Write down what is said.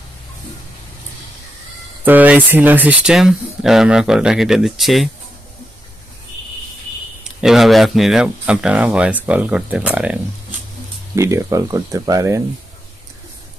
তো এই ছিল সিস্টেম। এবার আমরা কলটা কেটে দিচ্ছি। এভাবে আপনারা ভয়েস কল করতে পারেন, ভিডিও কল করতে পারেন।